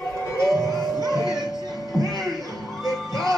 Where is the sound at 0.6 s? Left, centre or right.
Right.